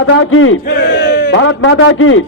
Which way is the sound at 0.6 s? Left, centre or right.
Left.